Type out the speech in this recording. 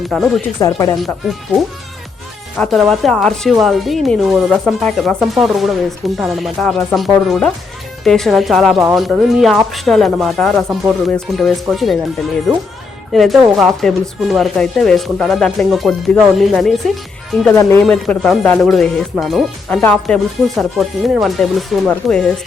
రుచికి సరిపడేంత ఉప్పు. ఆ తర్వాత ఆర్షి వాళ్ళది నేను రసం పౌడర్ కూడా వేసుకుంటాను అనమాట. ఆ రసం పౌడర్ కూడా టేస్ట్ అనేది చాలా బాగుంటుంది. మీ ఆప్షనల్ అనమాట. రసం పౌడర్ వేసుకుంటే వేసుకోవచ్చు, లేదంటే లేదు. నేనైతే ఒక half table spoon వరకు అయితే వేసుకుంటాను. దాంట్లో ఇంకా కొద్దిగా ఉండింది అనేసి ఇంకా దాన్ని ఏమైతే పెడతానో దాన్ని కూడా వేసేస్తున్నాను. అంటే half table spoon సరిపోతుంది, నేను 1 టేబుల్ స్పూన్ వరకు వేసేస్తాను.